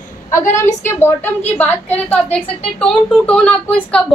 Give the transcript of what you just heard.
अगर हम इसके बॉटम की बात करें तो आप देख सकते हैं tone to tone आपको इसका।